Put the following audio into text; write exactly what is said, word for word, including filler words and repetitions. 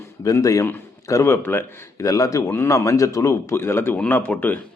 வெந்தயம், கருவேப்பிலை, இது எல்லாத்தையும் ஒன்றா, மஞ்சத்தூள், உப்பு, இது எல்லாத்தையும் ஒன்றா போட்டு.